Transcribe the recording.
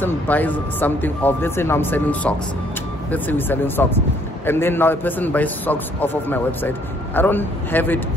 Buys something off, let's say now I'm selling socks. Let's say we're selling socks, and then now a person buys socks off of my website. I don't have it.